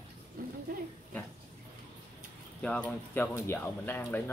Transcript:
Nè. Cho con vợ mình nó ăn để nó.